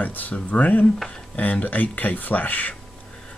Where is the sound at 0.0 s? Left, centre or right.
Left.